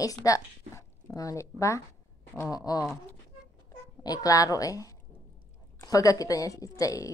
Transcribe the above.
Isda. Oh, di ba? Oo. Eh, klaro eh. Pagkakita niya si isda eh.